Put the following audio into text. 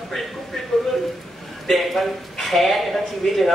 ปิดกูปิดหมดเลย เด็กมันแค้นกันทั้งชีวิตเลยนะ